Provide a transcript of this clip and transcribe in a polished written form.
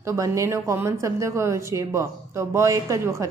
તો બંનેનો કોમન શબ્દ કયો છે? બ. તો બ એક જ વખત.